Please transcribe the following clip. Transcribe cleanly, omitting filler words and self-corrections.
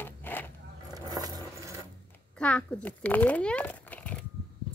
Caco de telha.